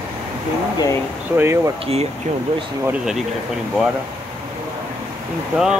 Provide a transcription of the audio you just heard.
Não tem ninguém. Sou eu aqui. Tinham dois senhores ali que já foram embora. Então,